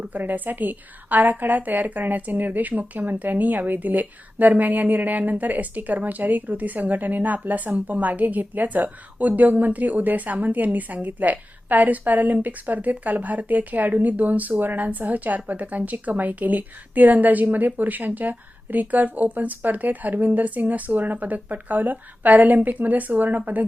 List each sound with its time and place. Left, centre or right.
0.1 s a woman's voice: right